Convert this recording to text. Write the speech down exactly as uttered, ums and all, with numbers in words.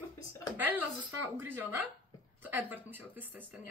Bella została ugryziona, to Edward musiał wyssać ten jad.